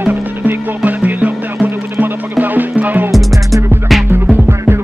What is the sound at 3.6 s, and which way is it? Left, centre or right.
Music, right.